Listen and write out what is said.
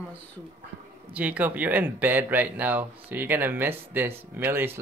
Jacob, you're in bed right now, so you're gonna miss this. Millie's.